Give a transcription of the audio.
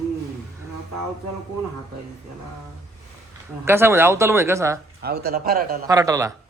पण आता अवताला कोण हाकाईल त्याला? कसा म्हणजे अवताल म्हणजे कसा? अवताला फराटाला. फराटाला.